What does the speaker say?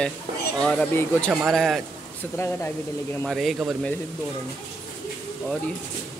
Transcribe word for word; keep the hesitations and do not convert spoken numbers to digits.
और अभी कुछ हमारा सत्रह का टारगेट है, लेकिन हमारे एक ओवर में सिर्फ दो रन है। और ये।